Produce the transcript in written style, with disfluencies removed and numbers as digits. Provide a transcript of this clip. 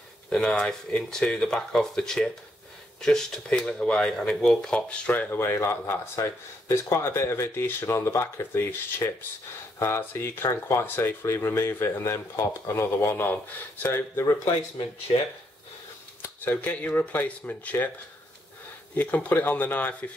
The knife into the back of the chip just to peel it away, and it will pop straight away like that. So there's quite a bit of adhesion on the back of these chips, so you can quite safely remove it and then pop another one on. So the replacement chip, so get your replacement chip. You can put it on the knife if